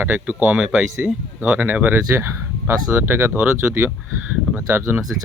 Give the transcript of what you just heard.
একটু কমে পাইছি, ধরেন এভারেজে 5,000 টাকা ধরো, যদিও আমরা চারজন আছি।